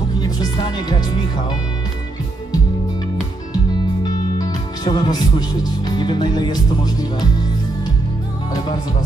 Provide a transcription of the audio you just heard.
Póki nie przestanie grać Michał, chciałbym was słyszeć. Nie wiem, na ile jest to możliwe, ale bardzo was